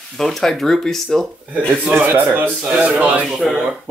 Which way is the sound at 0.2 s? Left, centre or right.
Centre.